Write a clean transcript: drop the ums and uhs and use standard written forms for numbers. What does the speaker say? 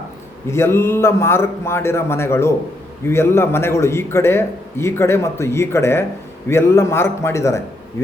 ಇದೆಲ್ಲ ಮಾರ್ಕ್ ಮಾಡಿರೋ ಮನೆಗಳು. ಇವೆಲ್ಲ ಮನೆಗಳು ಈ ಕಡೆ, ಈ ಕಡೆ ಮತ್ತು ಈ ಕಡೆ ಇವೆಲ್ಲ ಮಾರ್ಕ್ ಮಾಡಿದ್ದಾರೆ.